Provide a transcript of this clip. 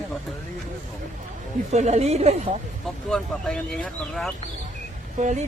มีเฟอร์รารี่ด้วยเหรอ ครบถ้วนปลอดภัยกันเองนะครับ เฟอร์รารี่